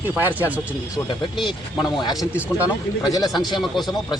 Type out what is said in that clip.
Fire చేయాల్సి వచ్చింది. So definitely మనము యాక్షన్ తీసుకుంటాను ప్రజల సంక్షేమం కోసము.